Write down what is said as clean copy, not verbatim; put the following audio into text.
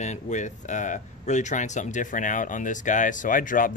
With really trying something different out on this guy. So I dropped